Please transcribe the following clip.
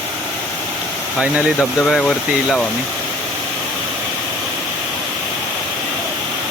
Finally धबधब्यावरती येईल आम्ही.